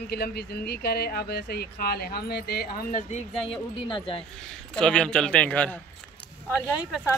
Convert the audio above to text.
उनकी लंबी ज़िंदगी करे। अब ऐसे ही खा ले, हमें दे, हम नज़दीक जाएं, ये उड़ी ना जाए। तो अभी हम चलते हैं घर। और यहीं पे।